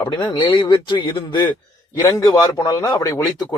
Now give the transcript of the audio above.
அப்படின்னா நிலை பெற்று இருந்து, இறங்கு வார்புணல்னா அப்படி ஒலித்துக்.